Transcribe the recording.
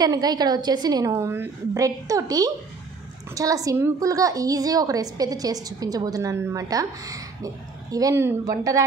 కనుక ఇక్కడ వచ్చేసి నేను బ్రెడ్ తోటి చాలా సింపుల్గా ఈజీగా ఒక రెసిపీ అయితే చేసి చూపించబోతున్నాను అనమాట. ఈవెన్ వంట.